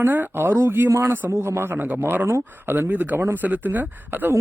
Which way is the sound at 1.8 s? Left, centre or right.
Right.